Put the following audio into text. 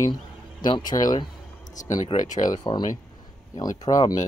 Dump trailer. It's been a great trailer for me. The only problem